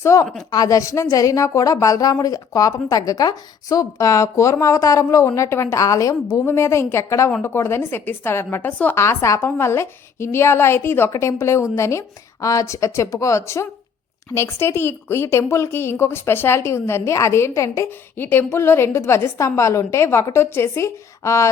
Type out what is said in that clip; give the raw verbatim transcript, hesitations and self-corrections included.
So ఆ దర్శనం జరిగినా కూడా బలరాముడి కోపం తగ్గక సో కూర్మావతారంలో ఉన్నటువంటి ఆలయం భూమి మీద ఇంకెక్కడా ఉండకూడదని శపిస్తాడనమాట. సో ఆ శాపం వల్లే ఇండియాలో అయితే ఇది ఒక టెంపులే ఉందని చెప్పుకోవచ్చు. నెక్స్ట్ అయితే ఈ ఈ టెంపుల్కి ఇంకొక స్పెషాలిటీ ఉందండి. అదేంటంటే ఈ టెంపుల్లో రెండు ధ్వజస్తంభాలు ఉంటాయి. ఒకటి వచ్చేసి.